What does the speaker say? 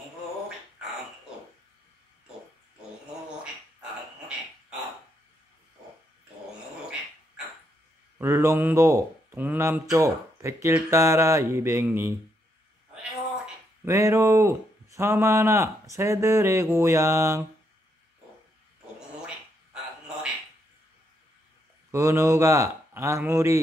울릉도 동남쪽 백길 따라 200리 외로운 섬 하나 새들의 고향. 그 누가 아무리.